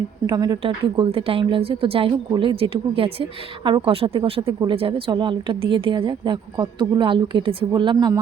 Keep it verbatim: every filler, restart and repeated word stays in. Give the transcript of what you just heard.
টমেটোটা আর কি গলতে টাইম লাগছে। তো যাই হোক, গলে যেটুকু গেছে আরও কষাতে কষাতে গলে যাবে। চলো আলুটা দিয়ে দেওয়া যাক। দেখো কতগুলো আলু কেটেছে, বললাম না মা।